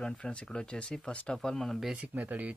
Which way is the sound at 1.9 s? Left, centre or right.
Right.